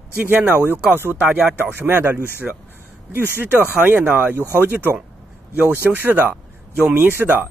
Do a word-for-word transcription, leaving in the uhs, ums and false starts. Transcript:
今天呢，我又告诉大家找什么样的律师。律师这个行业呢，有好几种，有刑事的，有民事的。